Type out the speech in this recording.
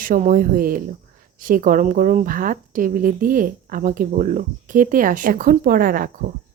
সময় হয়ে এলো। সে গরম গরম ভাত টেবিলে দিয়ে আমাকে বলল, খেতে আসো, এখন পড়া রাখো।